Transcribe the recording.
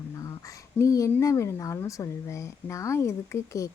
நீ என்ன வேணும்னாலும் சொல்வ, நான் எதுக்கு கேட்க.